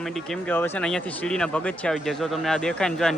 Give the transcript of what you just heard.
કેમ કે હવે છે ને અહીંયાથી સીડીના પગથિયા આવી જાય. જો તમને આ દેખાય ને, જો આ.